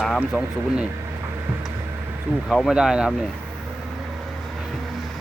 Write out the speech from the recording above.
320นี่ สู้เขาไม่ได้นะครับนี่